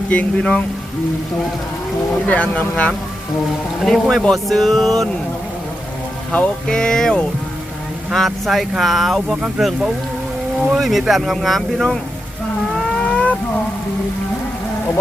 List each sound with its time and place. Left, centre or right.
0.1 s speech: centre
2.2 s speech: centre
3.8 s speech: centre
6.3 s speech: centre
12.7 s livestock: centre